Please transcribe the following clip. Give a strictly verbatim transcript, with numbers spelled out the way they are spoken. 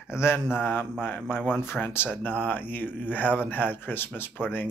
And then uh, my, my one friend said, nah, you, you haven't had Christmas pudding.